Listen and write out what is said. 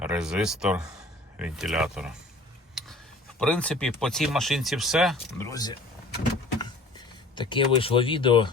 Резистор вентилятора. В принципі, по цій машинці все, друзі. Таке вийшло відео.